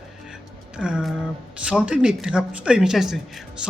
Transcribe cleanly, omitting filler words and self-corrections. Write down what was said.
สองเทคนิคนะครับ เอ้ยไม่ใช่สิ